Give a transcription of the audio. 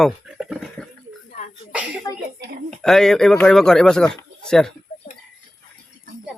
এই, এবার কর, এবার কর, এবার কর স্যার।